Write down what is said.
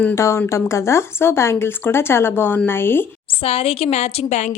ఉంటాం కదా, so bangles కూడా చాలా బాగున్నాయి. శారీకి మ్యాచింగ్ బ్యాంగిల్స్.